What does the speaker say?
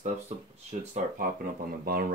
Stuff should start popping up on the bottom.